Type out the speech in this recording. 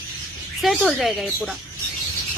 Set हो जाएगा ये पूरा।